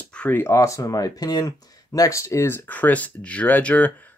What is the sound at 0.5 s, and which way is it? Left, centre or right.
Speech, left.